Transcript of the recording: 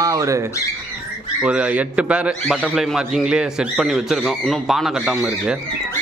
ஒரு 8 பேர் butterfly மார்க்கிங்லேயே set பண்ணி வச்சுருக்கோம். இன்னும் பானை கட்டாமல் இருக்குது.